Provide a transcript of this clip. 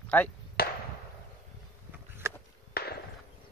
Hej.